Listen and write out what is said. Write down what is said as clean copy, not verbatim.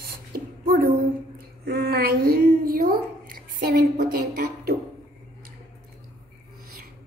ఇప్పుడు 9లో 7 పోతే ఎంత? 2.